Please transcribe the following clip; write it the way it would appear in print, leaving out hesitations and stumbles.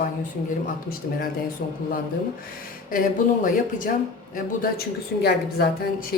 Banyo süngerimi atmıştım herhalde en son kullandığımı. Bununla yapacağım. Bu da çünkü sünger gibi zaten şey.